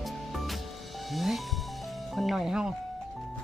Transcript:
เห็นไหม คนหน่อยเฮา